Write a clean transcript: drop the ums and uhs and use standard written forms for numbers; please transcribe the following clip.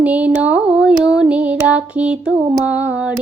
নয়নে রাখি তোমারে।